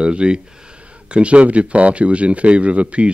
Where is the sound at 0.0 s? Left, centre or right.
Right.